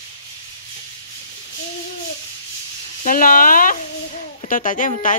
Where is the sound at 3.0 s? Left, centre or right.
Left.